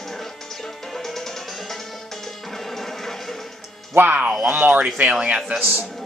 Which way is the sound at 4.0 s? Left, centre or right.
Right.